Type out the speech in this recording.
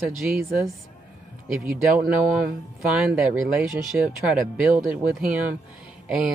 To Jesus. If you don't know him, find that relationship. Try to build it with him. And